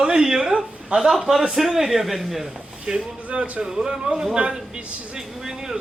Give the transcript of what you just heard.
Yiyorum. Adam parasını veriyor benim yerime. Kendimizi açalım. Ulan oğlum biz size güveniyoruz.